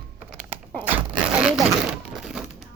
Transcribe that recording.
แต่อันนี้แบบ